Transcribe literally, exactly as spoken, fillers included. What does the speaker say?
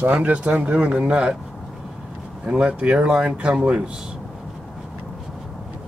So I'm just undoing the nut and let the airline come loose.